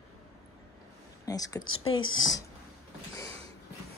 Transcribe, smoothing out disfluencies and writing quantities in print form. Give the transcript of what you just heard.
Nice good space.